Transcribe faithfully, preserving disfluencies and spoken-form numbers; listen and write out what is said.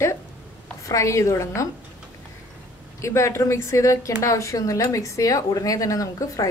Fry ചെയ്ത് തുടങ്ങാം. ഈ ബാറ്റർ മിക്സ് ചെയ്ത് വെക്കേണ്ട ആവശ്യമൊന്നുമില്ല. മിക്സ് ചെയ്യുക, ഉടനെ തന്നെ നമുക്ക് ഫ്രൈ.